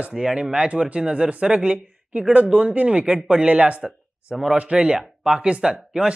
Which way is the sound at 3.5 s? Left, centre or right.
Right.